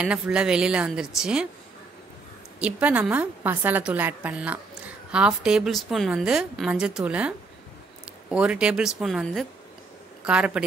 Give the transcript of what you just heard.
எண்ணெய் ஃபுல்லாக வெளியில் வந்துருச்சு. இப்போ நம்ம மசாலா தூள் ஆட் பண்ணலாம். Half table spoon வந்து மஞ்சத்தூள், 1 டேபிள் ஸ்பூன் வந்து காரப்பொடி.